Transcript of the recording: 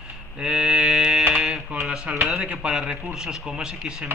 Con la salvedad de que para recursos como SXML.